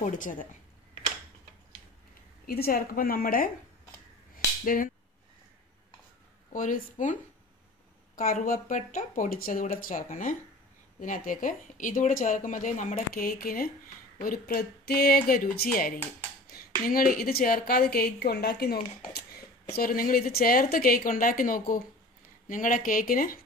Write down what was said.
പൊടിച്ചത്. ഇത് ചേർക്കുമ്പോൾ നമ്മുടെ ഇതിന് ഒരു സ്പൂൺ കറുവപ്പട്ട പൊടിച്ചത് കൂടെ ചേർക്കണേ ഇതിനകത്തേക്ക്. ഇതുകൂടെ ചേർക്കുമ്പോഴത്തേക്ക് നമ്മുടെ കേക്കിന് ഒരു പ്രത്യേക രുചിയായിരിക്കും. നിങ്ങൾ ഇത് ചേർക്കാതെ കേക്ക് ഉണ്ടാക്കി നോക്കൂ, സോറി, നിങ്ങൾ ഇത് ചേർത്ത് കേക്ക് ഉണ്ടാക്കി നോക്കൂ, നിങ്ങളുടെ കേക്കിന്.